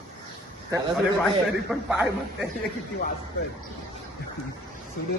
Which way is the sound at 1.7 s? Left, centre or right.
Centre.